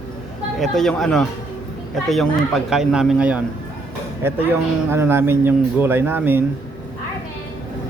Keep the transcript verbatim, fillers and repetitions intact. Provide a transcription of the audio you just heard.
Ito yung ano, ito yung pagkain namin ngayon. Ito yung ano namin, yung gulay namin.